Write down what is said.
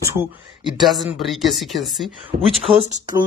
2, it doesn't break, as you can see, which cost close.